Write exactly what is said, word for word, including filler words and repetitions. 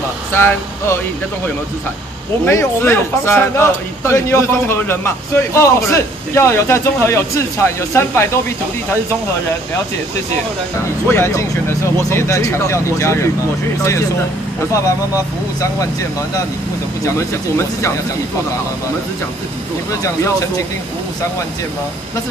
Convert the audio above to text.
三二一，你在中和有没有资产？我没有，我没有房产啊。对，你有中和人嘛？所以哦，是要有在中和有资产，有三百多笔土地才是中和人。了解，谢谢。你出来竞选的时候，我也在强调你家人吗？我选举到现在，我爸爸妈妈服务三万件吗？那你为什么不讲？我们讲，我们只讲自己做的好，我们只讲自己做的好。你不是讲说陈情令服务三万件吗？那是。